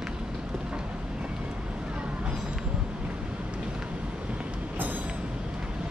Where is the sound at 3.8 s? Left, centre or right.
Right.